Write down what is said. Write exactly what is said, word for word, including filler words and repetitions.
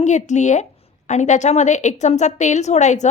घेतली आहे आणि त्याच्यामध्ये एक चमचा तेल सोडायचं.